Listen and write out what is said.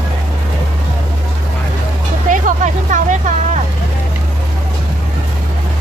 คุณเต้ขอไก่ขึ้นเตาด้วยค่ะ